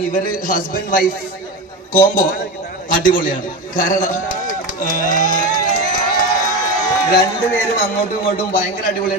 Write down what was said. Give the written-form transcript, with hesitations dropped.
ഇവര് husband wife combo അടിപൊളിയാണ്. കാരണം രണ്ടുപേരും അങ്ങോട്ടും ഇങ്ങോട്ടും ഭയങ്കര അടിപൊളിയായിട്ട്.